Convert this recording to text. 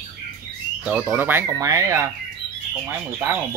Tụi nó bán con máy 18 bằng.